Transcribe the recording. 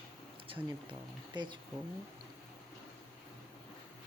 전잎도 빼주고.